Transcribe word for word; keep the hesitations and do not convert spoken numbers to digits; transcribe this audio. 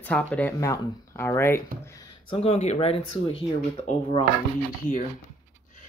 Top of that mountain, all right? So I'm gonna get right into it here with the overall read here.